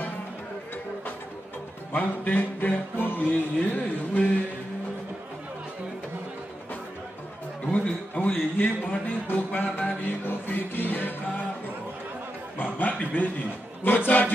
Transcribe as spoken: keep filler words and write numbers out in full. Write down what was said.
Máa dẹ́ndẹ́ kó yèyé ewé. Àwọn yèyé mọ ní gbogbo ara ni mo fi kí ẹ káàbọ̀. Màmá ìbejì. Kó tọ́jú.